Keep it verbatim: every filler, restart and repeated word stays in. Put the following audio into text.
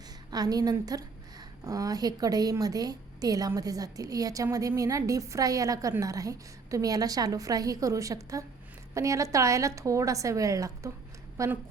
आणि नंतर हे कढईमध्ये तेलामध्ये जातील. याच्यामध्ये मी ना डीप फ्राय याला करणार आहे. तुम्ही याला शालो फ्रायही करू शकता, पण याला तळायला थोडासा वेळ लागतो, पण.